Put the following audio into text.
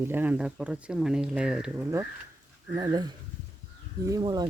കണ്ട കുറച്ച് മണികളെ വരുള്ളൂ. എന്നാലേ ഈ മുളക്.